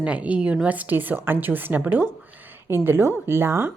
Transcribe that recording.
ఈ యూనివర్సిటీస్ అని చూసినప్పుడు ఇందులో లా,